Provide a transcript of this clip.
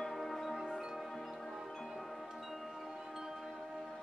(no speech)